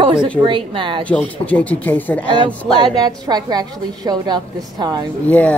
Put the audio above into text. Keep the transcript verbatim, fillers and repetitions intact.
That was a great match. J T Kaysen and, and I'm glad Matt Striker actually showed up this time. Yeah.